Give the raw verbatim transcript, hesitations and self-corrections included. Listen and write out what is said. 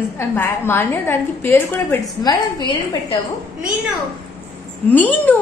మాన్య దానికి పేరు కూడా పెట్టింది. మాన్య, పేరు పెట్టావు? మీను. మీను.